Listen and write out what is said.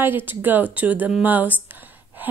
To go to the most.